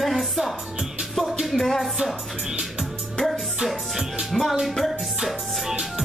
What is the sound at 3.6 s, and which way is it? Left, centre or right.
Music, centre.